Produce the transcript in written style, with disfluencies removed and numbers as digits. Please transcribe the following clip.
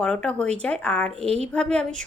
পরোটা হয়ে যায়। আর এইভাবে আমি।